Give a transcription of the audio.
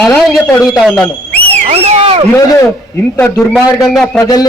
అలా అని చెప్పి అడుగుతా ఉన్నాను. ఈరోజు ఇంత దుర్మార్గంగా ప్రజల్ని